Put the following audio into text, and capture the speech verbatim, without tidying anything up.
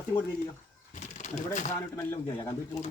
ഇങ്ങോട്ട് തിരിയോ? ഇവിടെ സാധനം ഇട്ട് നല്ല ബുദ്ധിയാ കമ്പ്യൂട്ടർ.